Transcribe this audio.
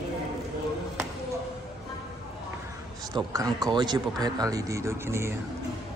ស្តុបខាងក្រោយជាប្រភេទ LED ដូចគ្នា។